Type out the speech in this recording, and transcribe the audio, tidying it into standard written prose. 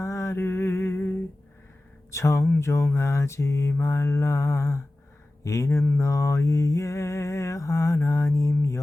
나를 청종하지 말라. 이는 너희의 하나님.